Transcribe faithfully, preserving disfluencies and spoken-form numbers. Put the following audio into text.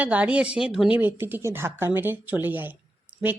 গাড়ি এসে ধনী ব্যক্তিটিকে ধাক্কা মেরে চলে যায়।